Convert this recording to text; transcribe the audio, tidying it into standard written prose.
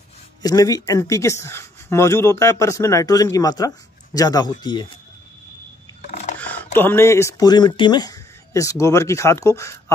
इसमें भी NPK मौजूद होता है, पर इसमें नाइट्रोजन की मात्रा ज़्यादा होती है। तो हमने इस पूरी मिट्टी में इस गोबर की खाद को।